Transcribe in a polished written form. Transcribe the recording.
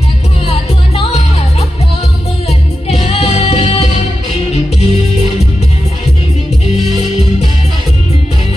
แต่ค่าตัวน้องรับรองเหมือนเดิม